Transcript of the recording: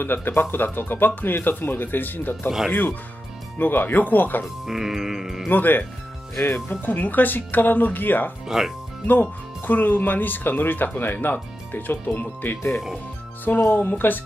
になってバックだとか、バックに入れたつもりが前進だったっていうのがよくわかるので、僕昔からのギアの車にしか乗りたくないなってちょっと思っていて、その昔。